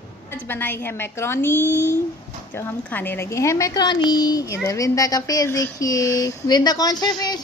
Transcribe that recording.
आज बनाई है मैक्रोनी, तो हम खाने लगे हैं मैक्रोनी। इधर वृंदा का फेस देखिए। वृंदा कौन सा फेस?